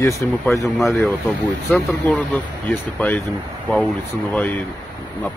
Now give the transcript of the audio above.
Если мы пойдем налево, то будет центр города. Если поедем по улице Навои.